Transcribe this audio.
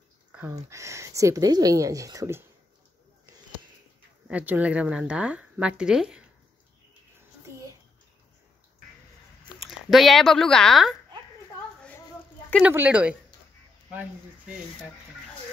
हाँ सेप दे जो यहाँ जी थोड़ी। अर्जुन लग रहा बनांदा बाटी रे। दो आया बबलू गा कितने पुल्ले डोए? 5, 6, 7।